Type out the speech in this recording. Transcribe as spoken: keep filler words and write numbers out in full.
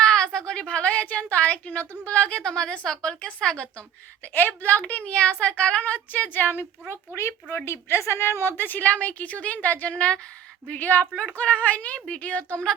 আশা করি ভালোই আছেন। তো আরেকটি নতুন ব্লগে তোমাদের সকলকে স্বাগতম। তো এই ব্লগটি নিয়ে আসার কারণ হচ্ছে যে আমি পুরোপুরি পুরো ডিপ্রেশনের মধ্যে ছিলাম এই কিছুদিন, তার জন্য ভিডিও আপলোড করা হয়নি। ভিডিও তোমরা।